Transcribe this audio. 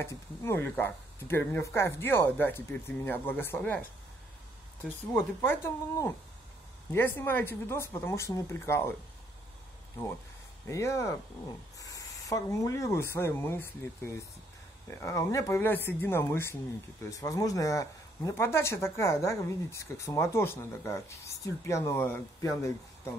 Ну или как, теперь мне в кайф делать, да, теперь ты меня благословляешь. То есть вот, и поэтому, ну, я снимаю эти видосы, потому что мне прикалывают. Вот. И я, ну, формулирую свои мысли, то есть у меня появляются единомышленники, то есть, возможно, у меня подача такая, да, видите, как суматошная такая, стиль пьяной там.